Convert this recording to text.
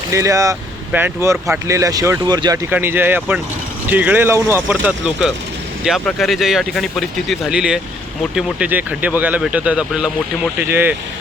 फाटलेल्या पॅन्टवर, फाटलेल्या शर्टवर ज्या ठिकाणी जे आहे आपण ठिगळे लावून वापरतात लोक, त्या प्रकारे जे या ठिकाणी परिस्थिती झालेली आहे. मोठे मोठे जे खड्डे बघायला भेटत आहेत आपल्याला, मोठे मोठे जे.